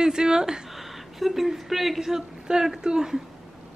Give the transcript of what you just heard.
Setting spray kisha të tërë këtu.